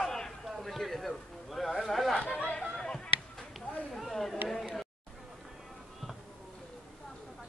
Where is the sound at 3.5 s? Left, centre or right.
Centre.